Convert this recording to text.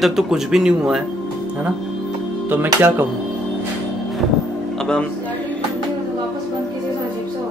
तक तो कुछ भी नहीं हुआ है, है ना, तो मैं क्या कहूँ। अब हम वापस बंद कीजिए।